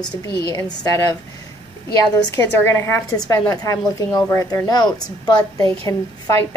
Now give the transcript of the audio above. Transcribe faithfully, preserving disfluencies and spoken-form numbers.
To be, instead of, yeah, those kids are gonna have to spend that time looking over at their notes, but they can fight